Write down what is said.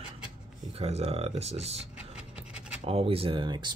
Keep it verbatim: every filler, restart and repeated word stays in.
because uh, this is always an expensive.